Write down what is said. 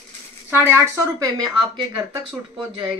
850 रुपये में आपके घर तक सूट पहुंच जाएगा।